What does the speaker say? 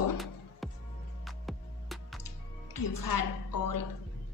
You've had all.